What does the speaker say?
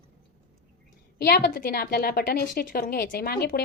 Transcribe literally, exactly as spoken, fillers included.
या पद्धतीने आपल्याला बटन हे स्टिच करून घ्यायचं आहे. मागे पुढे.